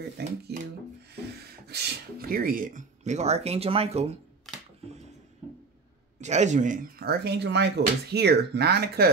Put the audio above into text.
Thank you. Period. There go Archangel Michael. Judgment. Archangel Michael is here. Nine of Cups.